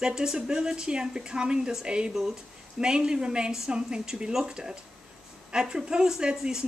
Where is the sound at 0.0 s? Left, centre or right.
Centre.